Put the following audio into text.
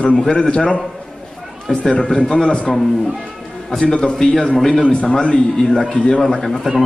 Mujeres de Charo, representándolas con haciendo tortillas, moliendo el nixtamal y la que lleva la canasta con